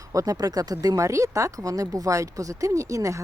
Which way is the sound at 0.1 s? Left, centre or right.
Right.